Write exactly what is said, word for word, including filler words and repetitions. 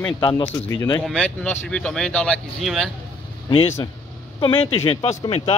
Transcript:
Comentar nos nossos vídeos, né? Comente no nosso vídeo também, dá um likezinho, né? Isso. Comente, gente, faça comentário.